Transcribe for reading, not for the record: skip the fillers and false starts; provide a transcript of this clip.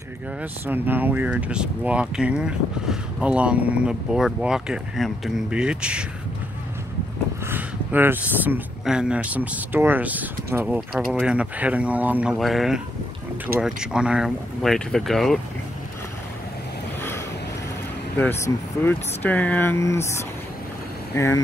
Okay guys, so now we are just walking along the boardwalk at Hampton Beach. There's some stores that we'll probably end up hitting along the way on our way to the goat. There's some food stands and